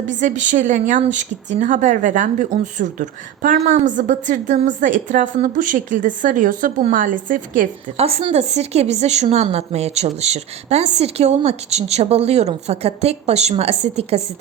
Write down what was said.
Bize bir şeylerin yanlış gittiğini haber veren bir unsurdur. Parmağımızı batırdığımızda etrafını bu şekilde sarıyorsa bu maalesef keftir. Aslında sirke bize şunu anlatmaya çalışır. Ben sirke olmak için çabalıyorum fakat tek başıma asetik asit